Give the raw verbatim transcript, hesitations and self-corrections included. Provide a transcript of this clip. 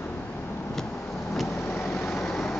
(no speech)